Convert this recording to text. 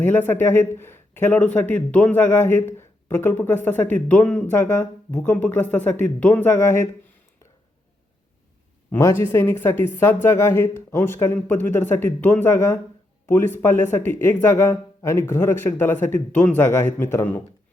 महिलासाठी आहेत, खेळाडूसाठी 2 जागा आहेत, प्रकल्पग्रस्तासाठी 2 जागा, भूकंपग्रस्तासाठी 2 जागा आहेत, माजी सैनिकसाठी 7 जागा आहेत, अंशकालीन पदवीधरसाठी 2 जागा, पोलीस पाल्यासाठी 1 जागा आणि गृहरक्षक दलासाठी 2 जागा आहेत मित्रांनो.